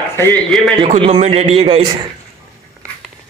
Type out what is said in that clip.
ये खुद mummy daddy है गाइस।